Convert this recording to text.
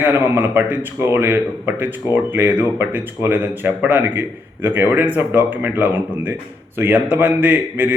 మమ్మల్ని పట్టించుకోవట్లేదు, పట్టించుకోలేదని చెప్పడానికి ఇది ఒక evidence of document లాగా ఉంటుంది. సో ఎంతమంది మీరు.